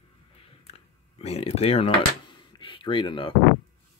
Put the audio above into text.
Man, if they are not straight enough.